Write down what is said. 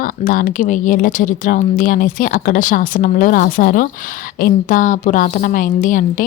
దానికి 1000 ఏళ్ల చరిత్ర ఉంది అనేసి అక్కడ శాసనంలో రాశారు. ఎంత పురాతనమైంది అంటే.